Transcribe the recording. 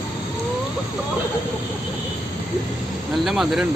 നല്ല മധുരമുണ്ട്.